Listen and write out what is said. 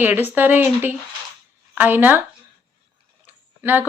ఏడుస్తారా ఏంటి? అయినా నాకు.